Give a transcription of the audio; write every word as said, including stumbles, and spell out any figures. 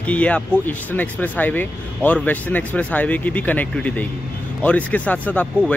कि ये आपको eastern express highway और western express highway की भी कनेक्टिविटी देगी और इसके साथ साथ आपको।